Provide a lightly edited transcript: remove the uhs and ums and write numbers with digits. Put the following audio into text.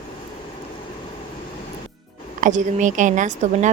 આજે તો મેં કાંઈ નાસ્તો બનાવ્યો.